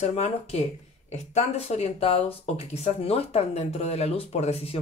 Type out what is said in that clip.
Hermanos que están desorientados o que quizás no están dentro de la luz por decisión.